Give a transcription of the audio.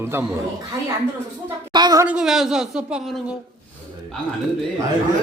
딱 먹어. 가위 안 들어서 소작. 빵 하는 거 왜 안 샀어? 빵 하는 거. 빵 안 해도 돼.